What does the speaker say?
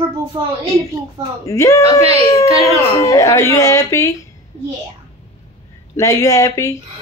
Purple phone and a pink phone. Yeah. Okay, cut it on. Are you happy? Yeah. Now you happy?